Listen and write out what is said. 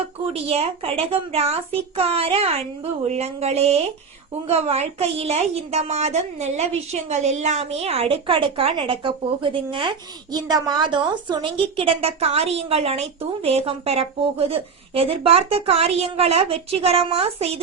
கூடிய கடகம் ராசிக்கார அன்பு உள்ளங்களே, உங்க வாழ்க்கையில இந்த மாதம் நல்ல விஷயங்கள் எல்லாமே அடுக்கடுக்கா நடக்க போகுதுங்க. இந்த மாதம் சுணங்கி கிடந்த காரியங்கள் அனைத்தும் வேகம் பெற போகுது. எதிர்பார்த்த காரியங்களை வெற்றிகரமா செய்து